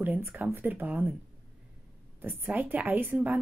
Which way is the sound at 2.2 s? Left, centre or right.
Right.